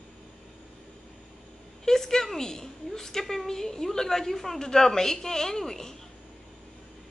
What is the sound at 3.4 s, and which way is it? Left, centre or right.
A woman's voice, centre.